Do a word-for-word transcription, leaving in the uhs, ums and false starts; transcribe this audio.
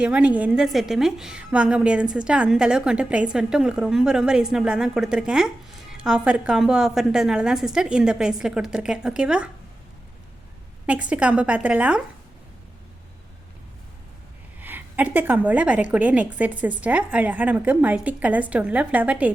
நீங்கள் எந்த செட்டுமே வாங்க முடியாதுங்க சிஸ்டர். அந்த அளவுக்கு வந்துட்டு ப்ரைஸ் வந்துட்டு உங்களுக்கு ரொம்ப ரொம்ப ரீசனபிளாக தான் கொடுத்துருக்கேன். ஆஃபர், காம்போ ஆஃபர்ன்றதுனால தான் சிஸ்டர் இந்த ப்ரைஸில் கொடுத்துருக்கேன். ஓகேவா? நெக்ஸ்ட் காம்போ பார்த்துடலாம். அடுத்த காம்போவில் வரக்கூடிய neck set sister, அழகாக நமக்கு மல்டி கலர் ஸ்டோனில் ஃப்ளவர் டைப்.